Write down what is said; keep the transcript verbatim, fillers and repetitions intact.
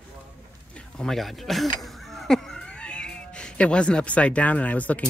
Oh my God. It wasn't upside down and I was looking.